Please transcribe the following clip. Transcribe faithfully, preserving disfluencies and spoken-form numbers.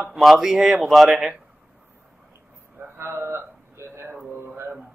माजी है या मुज़ारे है? रहा जो है वो है।